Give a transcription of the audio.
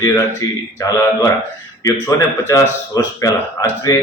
વિજયરાજસિંહ ઝાલા દ્વારા 150 વર્ષ પહેલાં આશરે.